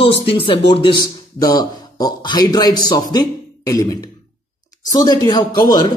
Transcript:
Those things about this, the hydrides of the element. So that you have covered.